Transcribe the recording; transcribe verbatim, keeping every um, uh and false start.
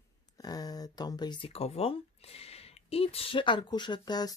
e, tą basicową. I trzy arkusze te.